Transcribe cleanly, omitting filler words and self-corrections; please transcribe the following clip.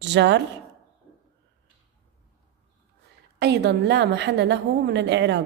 جر، أيضا لا محل له من الإعراب.